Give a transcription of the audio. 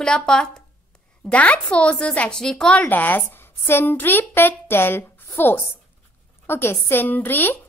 Path. That force is actually called as centripetal force. Okay, centripetal.